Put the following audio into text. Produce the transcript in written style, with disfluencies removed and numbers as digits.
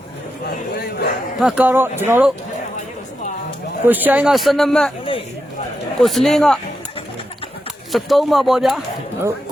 ဘက်ကတော့ကျွန်တော်တို့ကိုရှိုင်းက12မှတ်ကိုစလင်းက13မှတ်ပေါ့ဗျာ။